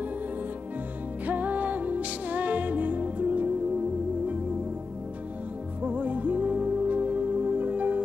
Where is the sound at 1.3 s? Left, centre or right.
Right.